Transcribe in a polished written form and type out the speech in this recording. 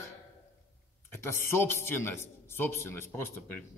Это собственность. Собственность, просто.